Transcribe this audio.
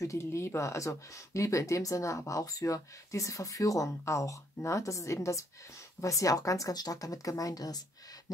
Für die Liebe, also Liebe in dem Sinne, aber auch für diese Verführung auch. Ne? Das ist eben das, was hier auch ganz, ganz stark damit gemeint ist.